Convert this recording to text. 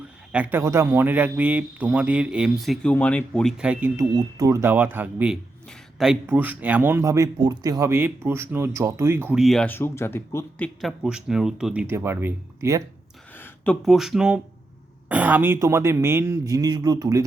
একটা কথা মনে রাখবে, তোমাদের এমসিকিউ মানে পরীক্ষায় কিন্তু উত্তর দেওয়া থাকবে, তাই প্রশ্ন এমনভাবে পড়তে হবে, প্রশ্ন যতই ঘুরিয়ে আসুক যাতে প্রত্যেকটা প্রশ্নের উত্তর দিতে পারবে। ক্লিয়ার? তো প্রশ্ন আমি তোমাদের মেন জিনিসগুলো তুলে।